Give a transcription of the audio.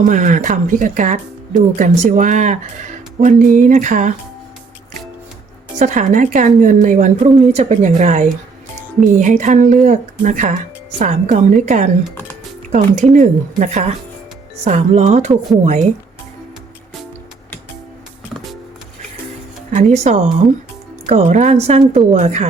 มาทำ Pick a Card ดูกันสิว่า วันนี้นะคะ สถานะการเงินในวันพรุ่งนี้จะเป็นอย่างไร มีให้ท่านเลือกนะคะ3กองด้วยกัน กองที่1นะคะ3ล้อถูกหวย อันที่2ก่อร่างสร้างตัวค่ะ